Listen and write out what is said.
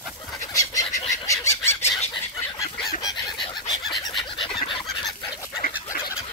(no speech)